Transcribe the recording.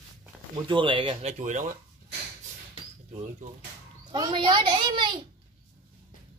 Bố chuông này kìa, cái chùi đó á. Cái chùi con chuông. Thôi mày ơi, để mày.